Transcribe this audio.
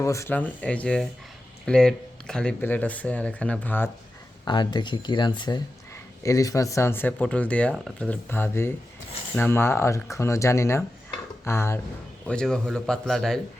বসলাম, এই যে প্লেট, খালি প্লেট আছে, আর এখানে ভাত, আর দেখি কি রাঁধছে, ইলিশ মাছ রাঁধছে পটল দিয়া, আপনাদের ভাবি না মা আর এখনও জানি না। আর ওই জায়গা হলো পাতলা ডাইল।